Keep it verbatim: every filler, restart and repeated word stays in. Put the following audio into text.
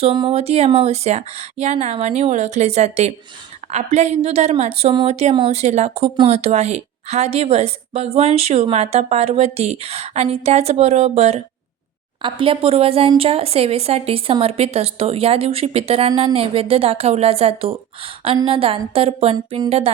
सोमवती अमावस्या या नावाने ओळखले जाते. आपल्या हिंदू धर्मात सोमवती अमावस्येला खूप महत्त्व आहे. हा दिवस भगवान शिव, माता पार्वती आणि त्याचबरोबर आपल्या पूर्वजांच्या सेवेसाठी समर्पित असतो. या दिवशी पितरांना नैवेद्य दाखवला जातो. अन्नदान, तर्पण, पिंडदान.